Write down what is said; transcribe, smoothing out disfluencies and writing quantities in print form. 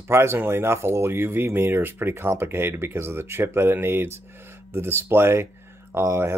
Surprisingly enough, a little UV meter is pretty complicated because of the chip that it needs, the display. It